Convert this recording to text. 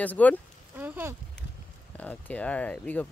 It's good? Mm-hmm. Okay, all right. Big up.